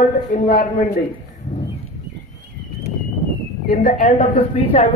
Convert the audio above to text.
Environment Day. In the end of the speech, I